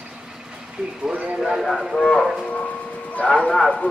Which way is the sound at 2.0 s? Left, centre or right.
Centre.